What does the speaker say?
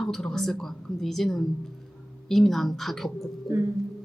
하고 들어갔을 거야. 근데 이제는 이미 난 다 겪었고.